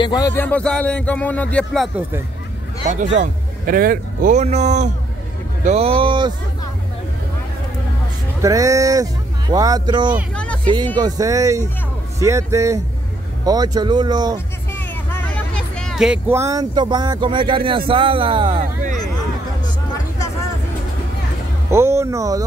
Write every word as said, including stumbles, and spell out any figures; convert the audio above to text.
¿En cuánto tiempo salen como unos diez platos usted? ¿Cuántos son? ¿Quiere ver? Uno, dos, tres, cuatro, cinco, seis, siete, ocho, Lulo. ¿Qué cuántos van a comer carne asada? Uno, dos.